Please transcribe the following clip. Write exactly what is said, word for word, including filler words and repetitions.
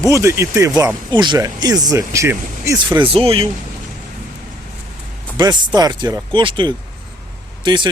Буде йти вам уже із чим? Із фрезою. Без стартера коштує.